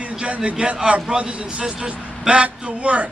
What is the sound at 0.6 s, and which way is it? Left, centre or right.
A man's voice, right.